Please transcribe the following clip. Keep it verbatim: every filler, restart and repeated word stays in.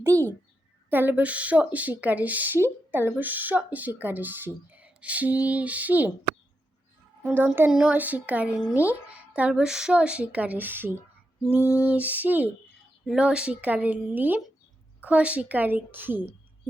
দি। তালব্য শ শিকারে শি, তালব্য শ শিকারে she, she she. দন্তের ন শিকারে নি, তালব্য শ শিকারে শি, নিশি। ল শিকারে লি, খ শিকারে খি।